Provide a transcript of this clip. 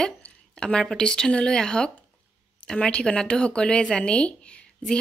আমাৰ প্ৰতিষ্ঠানলৈ আহক। আমাৰ ঠিকনাটো সকলোৱে জানেই। যি।